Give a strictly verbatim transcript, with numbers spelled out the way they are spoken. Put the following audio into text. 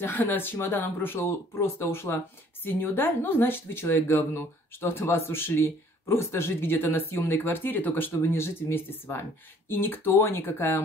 Она с чемоданом прошло, просто ушла в синюю даль, ну, значит, вы человек говно, что от вас ушли. Просто жить где-то на съемной квартире, только чтобы не жить вместе с вами. И никто, никакая